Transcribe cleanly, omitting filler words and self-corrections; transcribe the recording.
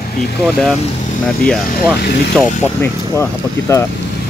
Iko dan Nadia. Wah, ini copot nih. Wah, apa kita